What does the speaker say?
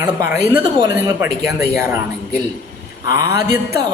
പറയുന്നത് പോലെ നിങ്ങൾ പഠിക്കാൻ തയ്യാറാണെങ്കിൽ ആദ്യത്തെ